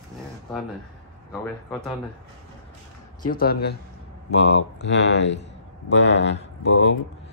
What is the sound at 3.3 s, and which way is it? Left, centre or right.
Mantra, left.